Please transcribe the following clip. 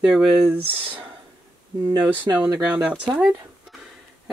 There was no snow on the ground outside.